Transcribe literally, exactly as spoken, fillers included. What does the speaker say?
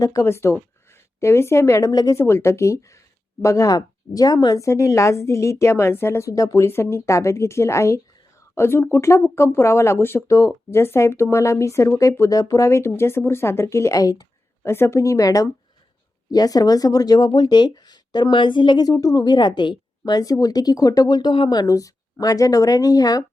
धक्का बसतो. त्यावेळेस या मॅडम लगेच बोलतं की बघा, ज्या माणसाने लाच दिली त्या माणसाला सुद्धा पोलिसांनी ताब्यात घेतलेला आहे. अजून कुठला भक्कम पुरावा लागू शकतो? जज साहेब, तुम्हाला मी सर्व काही पुद पुरावे तुमच्यासमोर सादर केले आहेत, असं पण ही मॅडम या सर्वांसमोर जेव्हा बोलते तर मानसी लगेच उठून उभी राहते. मानसी बोलते की खोटं बोलतो हा माणूस, माझ्या नवऱ्याने ह्या.